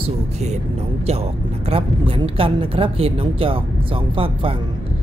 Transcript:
สู่เขตหนองจอกนะครับ เหมือนกันนะครับ เขตหนองจอกสองฝากฝั่ง